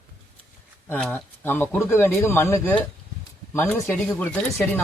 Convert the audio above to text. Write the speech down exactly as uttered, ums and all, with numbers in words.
நம்ம கொடுக்க வேண்டியது மண்ணுக்கு, மண் செடிக்கு கொடுத்தது செடி.